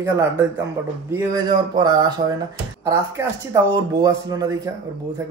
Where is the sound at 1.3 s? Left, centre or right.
Centre.